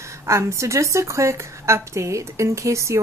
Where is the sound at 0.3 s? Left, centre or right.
Right.